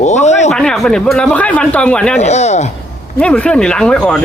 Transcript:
บ่เคยฝันครับ เราบ่เคยฝันต่องวดแนวนี้ เออ นี่มันขึ้นนี่หลังไว้ออก